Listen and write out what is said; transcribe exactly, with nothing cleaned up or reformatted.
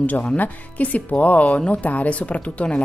John, che si può notare soprattutto nella